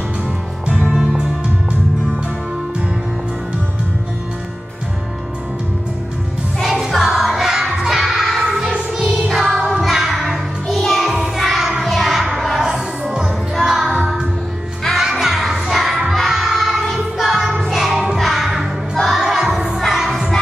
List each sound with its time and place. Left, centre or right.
0.9 s music: centre
6.6 s music: centre
8.7 s music: right
9.3 s music: centre
10.9 s child singing: centre
12.4 s music: centre
15.7 s child singing: centre
16.3 s music: centre
17.9 s music: centre